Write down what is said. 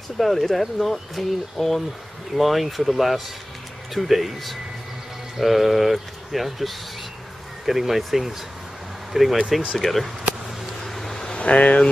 That's about it. I have not been online for the last 2 days. Yeah, just getting my things together. And